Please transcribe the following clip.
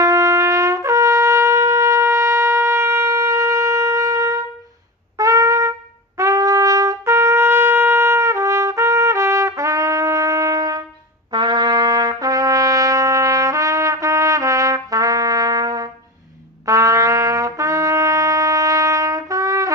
(no speech)